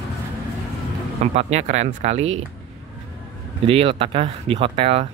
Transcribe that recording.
Tempatnya keren sekali. Jadi letaknya di hotel.